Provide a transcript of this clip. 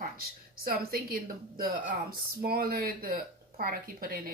So I'm thinking the smaller the product you put in.